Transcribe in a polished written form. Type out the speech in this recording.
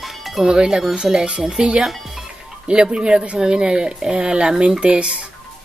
Como veis, la consola es sencilla. Lo primero que se me viene a la mente es